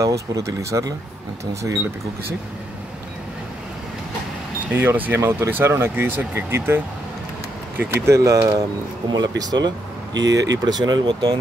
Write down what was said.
Por utilizarla, entonces yo le pico que sí. Y ahora sí ya me autorizaron. Aquí dice que quite como la pistola y presione el botón.